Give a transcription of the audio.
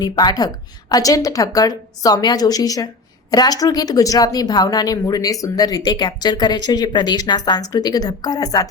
પાઠક, અચિંત ઠક્કર, સૌમ્યા જોશી છે. રાષ્ટ્રગીત ગુજરાતની ભાવના અને મૂડને સુંદર રીતે કેપ્ચર કરે છે, જે પ્રદેશના સાંસ્કૃતિક ધબકારા સાથે.